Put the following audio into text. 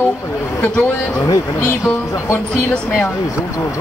Geduld, Liebe und vieles mehr.